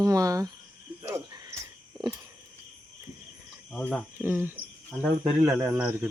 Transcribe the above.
ஆமா. அவ்வளோதான். அந்த அளவுக்கு தெரியல என்ன இருக்குது.